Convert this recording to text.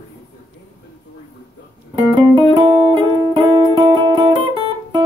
Inventory reduction.